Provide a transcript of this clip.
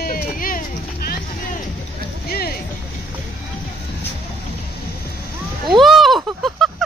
Woo!